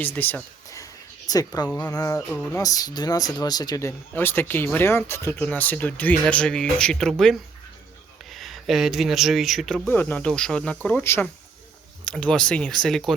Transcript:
60. Це, як правило, у нас 1221. Ось такий варіант. Тут у нас ідуть дві нержавіючі труби. Дві нержавіючі труби, одна довша, одна коротша. Два синіх силіконових.